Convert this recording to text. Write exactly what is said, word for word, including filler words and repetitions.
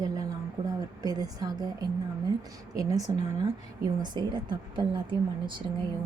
எல்லாம் கூட அவர் பெருசாக எண்ணாமல் என்ன சொன்னார்னா, இவங்க செய்கிற தப்பு எல்லாத்தையும் மன்னிச்சிடுங்க. இவங்க.